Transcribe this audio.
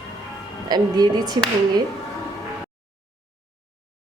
আমি দিয়ে দিচ্ছি ভেঙে।